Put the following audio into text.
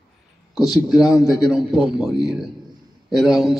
Così grande che non può morire. Era un